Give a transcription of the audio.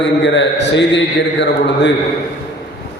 என்கிற செய்தியை கேட்கிற பொழுது.